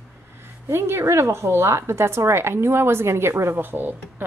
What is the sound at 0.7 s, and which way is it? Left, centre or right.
A woman's voice, right.